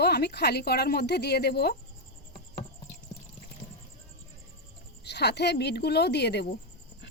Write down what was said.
আমি খালি করার মধ্যে দিয়ে দেব, সাথে বিটগুলোও দিয়ে দেব।